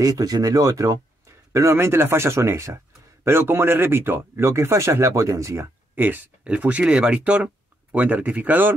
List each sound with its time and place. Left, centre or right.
0.0 s speech: right
5.9 s speech: right